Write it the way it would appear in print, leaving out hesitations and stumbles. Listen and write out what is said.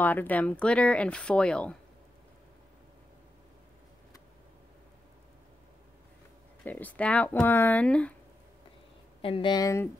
Lot of them glitter and foil. There's that one. And then